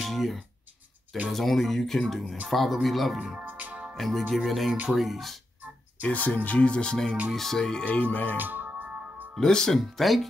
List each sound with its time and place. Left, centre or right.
0.0 s speech: centre
3.3 s music: right
3.9 s speech: centre
6.0 s speech: left; by 7.8 s centre
7.8 s speech: left
8.4 s music: right
9.3 s speech: centre
9.8 s speech: centre